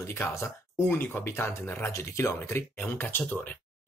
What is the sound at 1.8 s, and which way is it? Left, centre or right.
Speech, left.